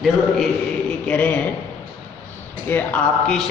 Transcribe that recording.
देखो ये कह रहे हैं कि आपकी।